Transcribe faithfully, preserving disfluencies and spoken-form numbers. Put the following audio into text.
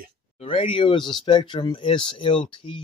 The radio is a Spektrum S L T.